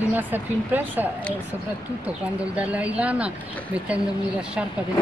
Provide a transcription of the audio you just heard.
Rimasta più impressa è soprattutto quando il Dalai Lama, mettendomi la sciarpa del